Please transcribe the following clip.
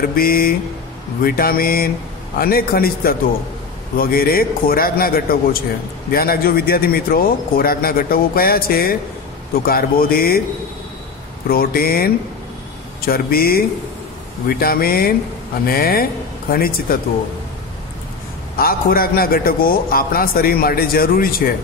ચરબી, વિટામિન અને ખનિજ તત્વો વગેરે ખોરાકના ઘટકો છે. ધ્યાન રાખજો વિદ્યાર્થી મિત્રો, ખોરાકના ઘટકો કયા છે? તો કાર્બોદિત, પ્રોટીન, ચરબી, વિટામિન અને ખનિજ તત્વો. આ ખોરાકના ઘટકો આપણા શરીર માટે જરૂરી છે.